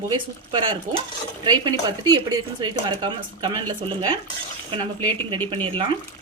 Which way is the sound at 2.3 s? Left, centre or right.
Centre.